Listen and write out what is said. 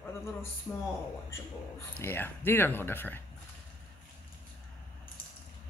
Or the little small Lunchables. Yeah, these are a little different.